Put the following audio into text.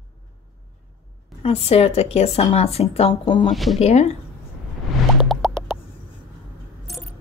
Acerto aqui essa massa, então, com uma colher.